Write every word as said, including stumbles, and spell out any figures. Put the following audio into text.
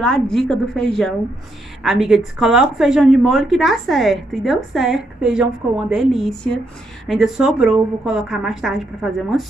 A dica do feijão. A amiga disse, coloca o feijão de molho que dá certo. E deu certo, o feijão ficou uma delícia. Ainda sobrou, vou colocar mais tarde pra fazer uma